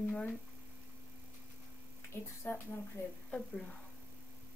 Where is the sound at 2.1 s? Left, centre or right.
Left.